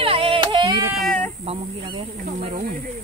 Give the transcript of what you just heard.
Mire, camarón, vamos a ir a ver el número 1.